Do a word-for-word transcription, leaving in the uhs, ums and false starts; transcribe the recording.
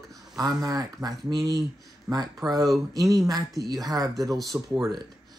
iMac, Mac Mini, Mac Pro, any Mac that you have that'll support it.